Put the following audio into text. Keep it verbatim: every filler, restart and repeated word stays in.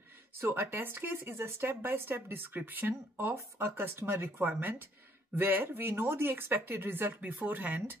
So a test case is a step-by-step description of a customer requirement where we know the expected result beforehand